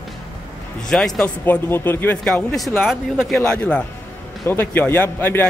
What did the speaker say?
Já está o suporte do motor aqui, vai ficar um desse lado e um daquele lado de lá. Então tá aqui, ó. E a embreagem.